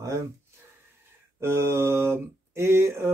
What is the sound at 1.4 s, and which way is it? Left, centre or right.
Speech, right.